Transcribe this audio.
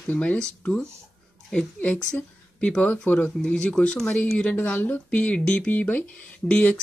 Minus 2 x p power 4 అవుతుంది. Is equals మరి ఈ రెండు దానిలో P dP by dx.